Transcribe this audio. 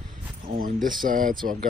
on this side, so I've got